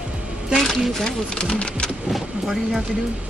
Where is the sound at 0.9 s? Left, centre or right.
Centre.